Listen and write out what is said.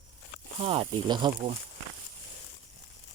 พลาดอีกแล้วครับผม